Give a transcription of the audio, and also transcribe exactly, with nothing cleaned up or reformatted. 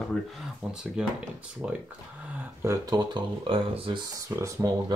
Once again, it's like a total uh, this small guy.